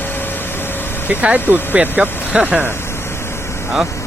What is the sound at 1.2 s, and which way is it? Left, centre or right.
Speech, right.